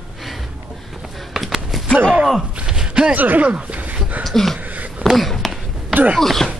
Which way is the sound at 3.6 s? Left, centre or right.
Right.